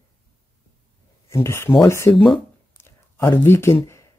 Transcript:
into small sigma, or we can